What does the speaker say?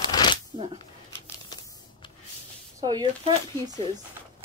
Now, so your front pieces.